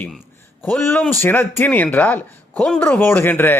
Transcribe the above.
கொல்லும் சினத்தின் என்றால் கொன்று போடுகின்ற.